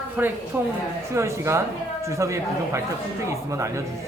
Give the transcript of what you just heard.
혈액 총 수혈 시간, 주사비의 부종, 발적, 통증이 있으면 알려주세요.